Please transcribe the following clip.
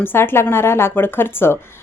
60 लागणारा लागवड खर्च.